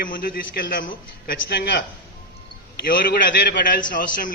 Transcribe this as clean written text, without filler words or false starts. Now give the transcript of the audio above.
ముందుకు తీసుకెళ్దాము. ఖచ్చితంగా ఎవరు కూడా అధైర్యపడాల్సిన అవసరం.